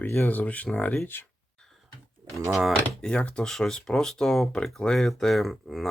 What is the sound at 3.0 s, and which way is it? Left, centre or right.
Speech, centre.